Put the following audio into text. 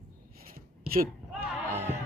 슛! 아.